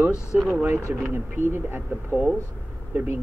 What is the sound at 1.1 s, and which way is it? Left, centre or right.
Speech, right.